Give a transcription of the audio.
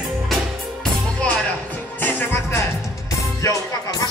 My father, teach him my style. Yo, Kaka.